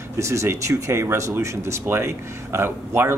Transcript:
This is a 2K resolution display. Wireless.